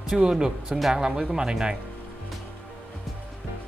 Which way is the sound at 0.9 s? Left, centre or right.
Centre.